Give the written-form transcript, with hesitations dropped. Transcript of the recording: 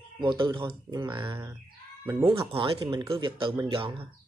Vô tư thôi, nhưng mà mình muốn học hỏi thì mình cứ việc tự mình dọn thôi.